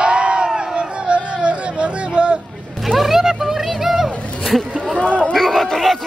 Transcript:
¡Arriba, arriba, arriba, arriba! ¡Arriba, ¡Viva Mataneco!